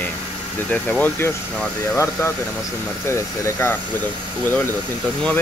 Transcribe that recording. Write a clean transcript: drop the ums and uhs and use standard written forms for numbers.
De 13 voltios, una batería Varta. Tenemos un Mercedes LK W209.